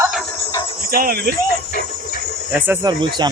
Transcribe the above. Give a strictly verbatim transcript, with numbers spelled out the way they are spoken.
S S R bull channel.